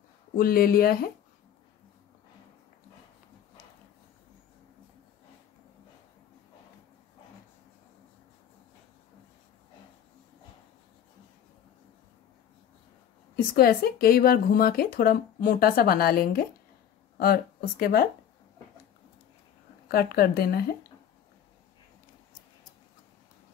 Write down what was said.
वूल ले लिया है। इसको ऐसे कई बार घुमा के थोड़ा मोटा सा बना लेंगे और उसके बाद कट कर देना है।